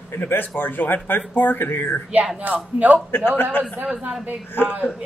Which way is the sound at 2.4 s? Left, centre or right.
Right.